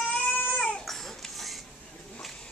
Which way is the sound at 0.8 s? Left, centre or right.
Centre.